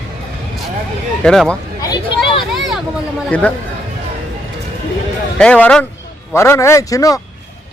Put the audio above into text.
ఏడమ్మా కింద? ఏ వరుణ్, వరుణ్, ఏ చిన్ను.